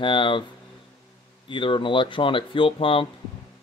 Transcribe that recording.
Have either an electronic fuel pump.